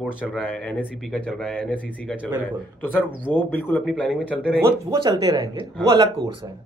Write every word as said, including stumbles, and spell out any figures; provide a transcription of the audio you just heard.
Course चल रहा है, N A C P का चल रहा है, N A C C का चल रहा है, तो सर वो बिल्कुल अपनी प्लानिंग में चलते रहेंगे? वो वो चलते रहेंगे, वो अलग कोर्स है।